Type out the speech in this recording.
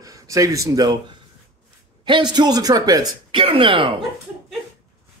Save you some dough. Hands, tools, and truck beds. Get them now!